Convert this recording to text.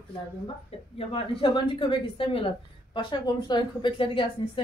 Bak yabancı köpek istemiyorlar. Başka komşuların köpekleri gelsin istemiyorlar.